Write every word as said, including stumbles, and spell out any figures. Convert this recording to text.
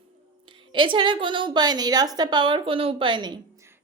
এছাড়া কোনো উপায় নেই, রাস্তা পাওয়ার কোনো উপায় নেই।